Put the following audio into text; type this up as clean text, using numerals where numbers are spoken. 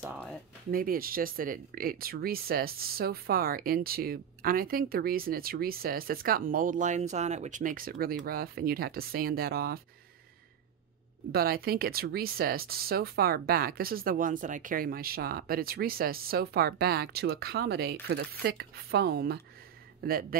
Saw it. Maybe it's just that it's recessed so far into, and I think the reason it's recessed, it's got mold lines on it, which makes it really rough, and you'd have to sand that off. But I think it's recessed so far back. This is the ones that I carry in my shop, but it's recessed so far back to accommodate for the thick foam that